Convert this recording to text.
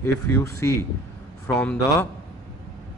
If you see from the